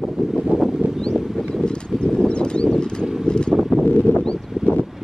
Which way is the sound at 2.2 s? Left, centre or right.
Centre.